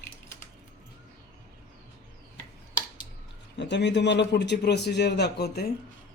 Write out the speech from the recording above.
आता मी तुम्हाला पुढची प्रोसिजर दाखवते.